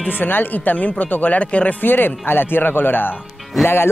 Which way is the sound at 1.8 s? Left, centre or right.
Left.